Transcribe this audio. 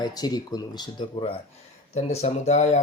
അയച്ചിരിക്കുന്നു. വിശുദ്ധ ഖുർആൻ തന്റെ സമുദായ.